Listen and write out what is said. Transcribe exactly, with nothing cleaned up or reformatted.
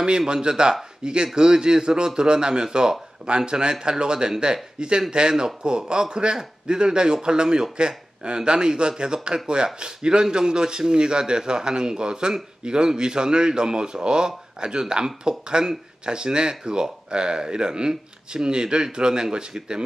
먼저다. 이게 거짓으로 드러나면서 만천하에 탄로가 된데, 이젠 대놓고 어 그래, 니들 다 욕하려면 욕해. 에, 나는 이거 계속 할 거야. 이런 정도 심리가 돼서 하는 것은 이건 위선을 넘어서 아주 난폭한 자신의 그거, 에, 이런 심리를 드러낸 것이기 때문에.